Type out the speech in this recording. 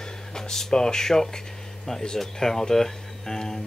Spar Shock, that is a powder, and